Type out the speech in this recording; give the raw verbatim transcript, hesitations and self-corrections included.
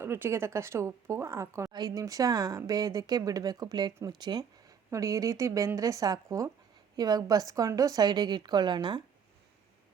ರುಚಿಗೆ ತಕ್ಕಷ್ಟು ಉಪ್ಪು ಹಾಕ್ಕೊಂಡು ಐದು ನಿಮಿಷ ಬೇಯೋದಕ್ಕೆ ಬಿಡಬೇಕು ಪ್ಲೇಟ್ ಮುಚ್ಚಿ. ನೋಡಿ, ಈ ರೀತಿ ಬೆಂದರೆ ಸಾಕು. ಇವಾಗ ಬಸ್ಕೊಂಡು ಸೈಡಿಗೆ ಇಟ್ಕೊಳ್ಳೋಣ.